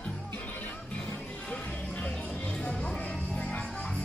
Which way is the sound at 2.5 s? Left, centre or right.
Centre.